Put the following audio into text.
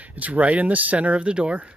It's right in the center of the door.